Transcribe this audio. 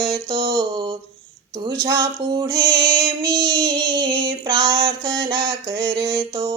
करतो, तुझ्या पुढे मी प्रार्थना करतो.